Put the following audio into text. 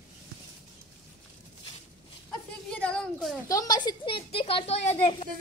अब सिर्फ ये डालो उनको। तुम बस इतने इतने कर दो, ये देख।